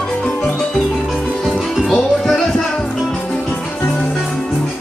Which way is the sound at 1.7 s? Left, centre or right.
Centre.